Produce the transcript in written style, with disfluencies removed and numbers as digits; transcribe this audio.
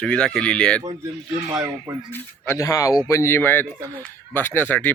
सुविधा केलेली आहेत. ओपन जिम आहे, ओपन जिम. अच्छा, हा ओपन जिम आहेत बसण्यासाठी.